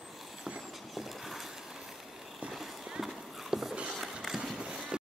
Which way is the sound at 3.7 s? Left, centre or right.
Right.